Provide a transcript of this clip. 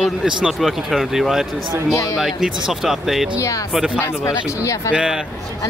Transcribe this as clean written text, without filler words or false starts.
Is not working currently, right? It's more like needs a software update for the final version. Yeah, final. And